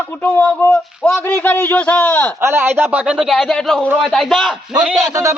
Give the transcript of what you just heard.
કુટુંબ ઓગરી કરી જો છે. અરે આયદા પકડ તો કે આયદા એટલો હોરો હોય તો આયદા. નહીં.